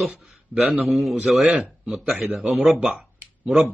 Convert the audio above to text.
بأنه زواياه متحدة، هو مربع.